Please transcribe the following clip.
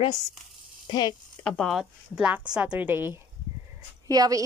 Respect about Black Saturday. You have